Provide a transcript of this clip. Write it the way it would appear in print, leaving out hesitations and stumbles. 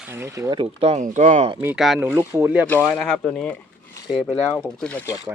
อันนี้ถือว่าถูกต้องก็มีการหนุนลูกปูนเรียบร้อยนะครับ ตัวนี้เทไปแล้วผมขึ้นมาตรวจก่อน